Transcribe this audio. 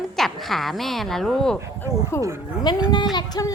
จับขาแม่ล่ะลูก โอ้โหมันไม่น่ารักเท่า